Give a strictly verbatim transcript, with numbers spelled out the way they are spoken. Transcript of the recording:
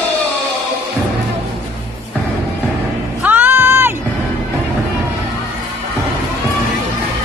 Hi!